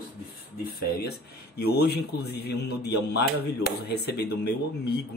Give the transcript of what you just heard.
De férias. E hoje, inclusive, um dia maravilhoso, recebendo meu amigo.